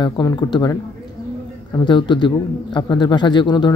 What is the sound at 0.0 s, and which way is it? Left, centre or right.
Speech, centre.